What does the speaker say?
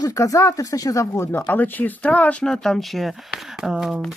Можуть казати все, що завгодно, але чи страшно там, чи.